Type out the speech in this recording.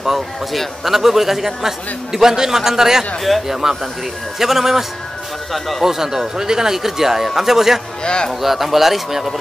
Pau, masih. Tanak gue boleh kasihkan, Mas. Dibantuin makan ntar ya. Ya, maaf tangan kiri. Siapa namanya, Mas? Mas Susanto. Oh, Susanto. Soalnya dia kan lagi kerja ya. Kamsa bos ya. Ya. Semoga tambah laris, banyak dapat.